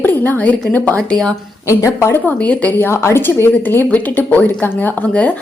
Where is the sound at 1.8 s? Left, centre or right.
Left.